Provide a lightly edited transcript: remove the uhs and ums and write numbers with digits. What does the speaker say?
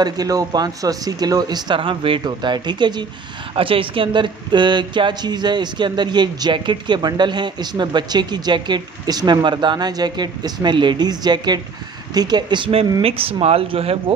Kilo, 580 kilo इस तरह wait होता है, ठीक है जी। अच्छा, इसके अंदर क्या चीज़ है? इसके अंदर ये जैकेट के बंडल हैं, इसमें बच्चे की जैकेट, इसमें मर्दाना जैकेट, इसमें लेडीज़ जैकेट, ठीक है, इसमें मिक्स माल जो है वो।